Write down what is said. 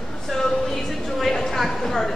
So please enjoy Attack the Garden.